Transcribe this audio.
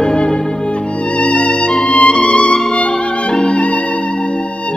(no speech)